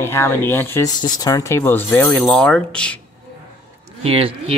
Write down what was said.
How many inches? This turntable is very large. Here